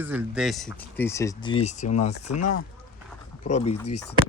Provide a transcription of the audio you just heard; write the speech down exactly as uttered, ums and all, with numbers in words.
Дизель, десять тисяч двісті у нас ціна, пробіг двісті.